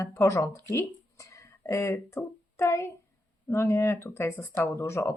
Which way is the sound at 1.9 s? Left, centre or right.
Left.